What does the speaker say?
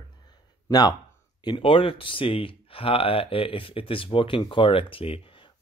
Now, in order to see how, if it is working correctly,